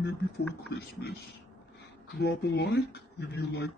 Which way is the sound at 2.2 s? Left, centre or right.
Left.